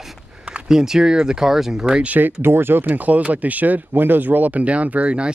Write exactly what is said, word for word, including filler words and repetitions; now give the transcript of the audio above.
The interior of the car is in great shape. Doors open and close like they should. Windows roll up and down very nice.